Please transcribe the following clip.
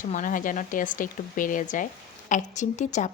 মনে হয় যেন টেস্ট একটু বেড়ে যায়। এক চিমটি চা।